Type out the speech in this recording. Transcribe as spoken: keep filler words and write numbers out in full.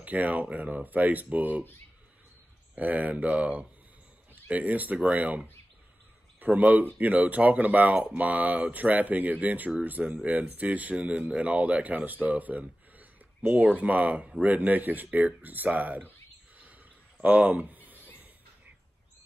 Account and a Facebook and uh, an Instagram, promote, you know, talking about my trapping adventures and, and fishing and, and all that kind of stuff, and more of my redneckish side. Um,